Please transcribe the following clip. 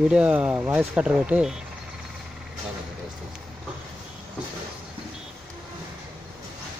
Video voice cutter పెట్టి.